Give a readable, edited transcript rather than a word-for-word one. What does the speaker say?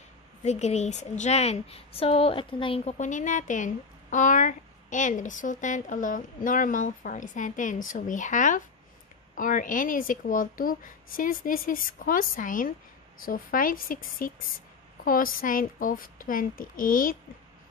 Degrees dyan. So, ito lang yung kukunin natin. RN, resultant along normal force natin. So, we have Rn is equal to, since this is cosine, so 566 cosine of 28.